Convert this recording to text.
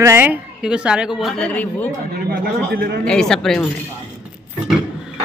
रहा है क्योंकि सारे को बहुत लग रही भूख, ऐसा प्रेम है।